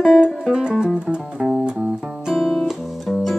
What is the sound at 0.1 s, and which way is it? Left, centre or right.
Music, centre.